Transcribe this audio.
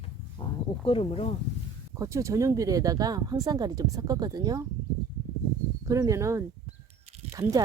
웃거름으로 고추 전용 비료에다가 황산가리 좀 섞었거든요. 그러면은 감자.